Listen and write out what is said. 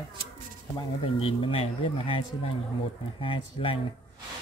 Các bạn có thể nhìn bên này viết là hai xi lanh, một này, hai xi lanh này.